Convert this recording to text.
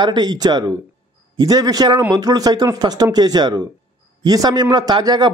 Clarity ఇచ్చారు. ఇదే విషయాలను మంత్రులు సైతం స్పష్టం చేశారు. ఈ సమయంలో తాజాగా